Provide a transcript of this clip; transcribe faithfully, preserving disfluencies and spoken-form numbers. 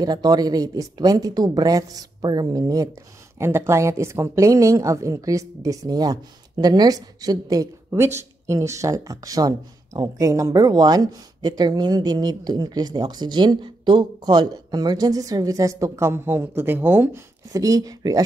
Respiratory rate is twenty-two breaths per minute, and the client is complaining of increased dyspnea. The nurse should take which initial action? Okay, number one, determine the need to increase the oxygen. Two, call emergency services to come home to the home. Three, reassure